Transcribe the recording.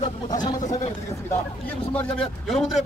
두고 다시 한번 더 설명해 드리겠습니다. 이게 무슨 말이냐면 여러분들의.